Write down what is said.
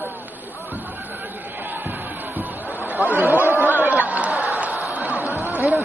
あ、